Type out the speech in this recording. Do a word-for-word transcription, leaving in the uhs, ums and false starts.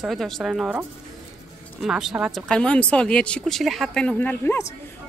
تسعة وعشرين اورو، ما عرفتش شحال غتبقى. المهم solde هادشي كلشي اللي حاطينه هنا البنات.